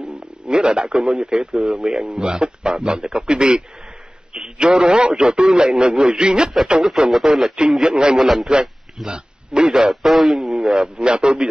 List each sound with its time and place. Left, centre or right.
0.0 s a sound: right
0.8 s a man's voice: centre
2.0 s a man's voice: right; by 7.5 s centre
7.8 s a man's voice: right
8.2 s a man's voice: centre
8.5 s a man's voice: centre
9.8 s a man's voice: centre
10.8 s a man's voice: right